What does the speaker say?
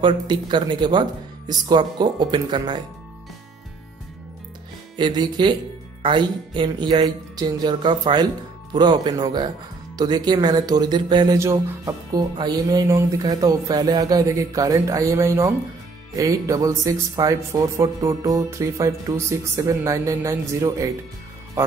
पर टिक करने के बाद इसको आपको ओपन करना है। ये देखिए IMEI changer का फाइल पूरा ओपन हो गया। तो देखिए मैंने थोड़ी देर पहले जो आपको IMEI नोंग दिखाया था वो पहले आ गया। देखिए करंट IMEI नोंग 86654422352679990 8। और